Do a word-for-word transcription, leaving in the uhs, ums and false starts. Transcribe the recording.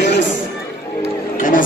Como